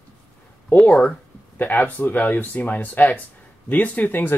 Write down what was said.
or the absolute value of c minus x. These two things